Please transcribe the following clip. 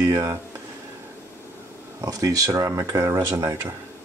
Of the ceramic resonator.